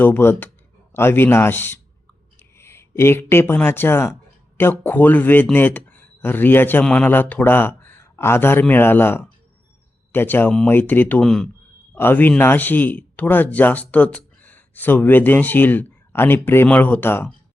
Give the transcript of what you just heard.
सोबत अविनाश. एकटेपणाच्या त्या खोल वेदनेत रियाच्या मनाला थोडा आधार मिळाला. त्याच्या मैत्रीतून. अविनाशही थोडा जास्तच संवेदनशील आणि प्रेमळ होता.